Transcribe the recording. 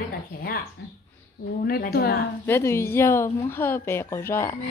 Peb tus yawg Hmoob Hawj pem qaum zos.